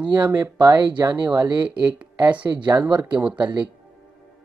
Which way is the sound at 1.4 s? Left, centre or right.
Right.